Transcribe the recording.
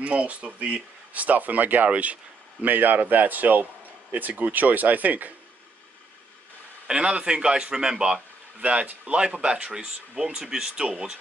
Most of the stuff in my garage made out of that, so it's a good choice, I think. And another thing, guys, remember that LiPo batteries want to be stored